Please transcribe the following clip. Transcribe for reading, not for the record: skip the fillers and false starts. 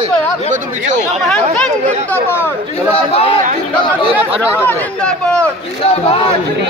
तुम पीछे हो। जिंदाबाद जिंदाबाद जिंदाबाद।